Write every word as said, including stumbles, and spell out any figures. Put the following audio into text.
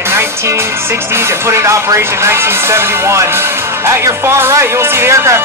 nineteen sixties and put into operation in nineteen seventy-one. At your far right, you'll see the aircraft.